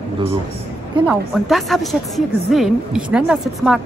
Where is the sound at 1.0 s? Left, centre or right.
Centre.